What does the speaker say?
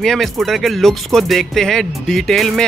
Premium scooter के looks को देखते हैं डिटेल में।